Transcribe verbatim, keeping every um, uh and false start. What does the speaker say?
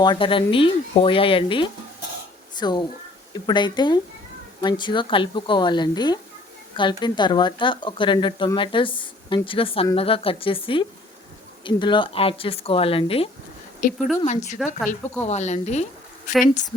Water అన్నీ పోయాయండి. So ఇప్పుడైతే మంచిగా కలుపుకోవాలండి. కలిపిన తర్వాత ఒక రెండు టొమాటోస్ మంచిగా సన్నగా కట్ చేసి ఇందులో యాడ్ చేసుకోవాలండి. ఇప్పుడు మంచిగా కలుపుకోవాలండి ఫ్రెండ్స్.